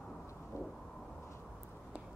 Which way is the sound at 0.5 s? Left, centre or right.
Left.